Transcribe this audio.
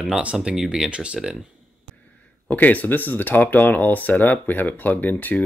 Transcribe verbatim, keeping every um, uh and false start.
Not something you'd be interested in. Okay, so this is the Topdon all set up. We have it plugged into